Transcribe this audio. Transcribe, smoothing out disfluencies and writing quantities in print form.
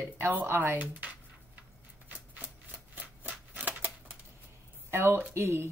L-I. L-E.